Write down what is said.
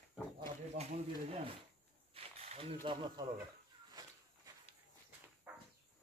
Arabaya bak bunu vereceğim. Onun nizamına sal ora.